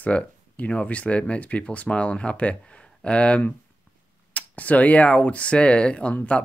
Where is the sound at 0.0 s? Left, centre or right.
Left.